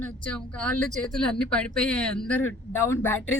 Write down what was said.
వచ్చాం, కాళ్ళు చేతులు అన్ని పడిపోయాయి, అందరూ డౌన్ బ్యాటరీ.